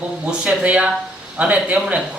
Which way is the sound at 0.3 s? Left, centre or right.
Centre.